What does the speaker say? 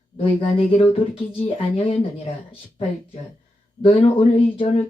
너희가 내게로 돌이키지 아니하였느니라. 18절 너희는 오늘 이전을.